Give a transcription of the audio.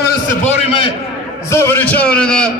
Да се бориме за увеличаване на